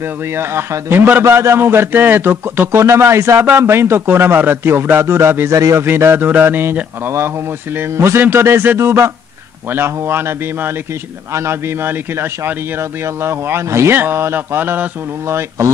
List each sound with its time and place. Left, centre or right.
0.3 s a man's voice: right
5.9 s a man's voice: right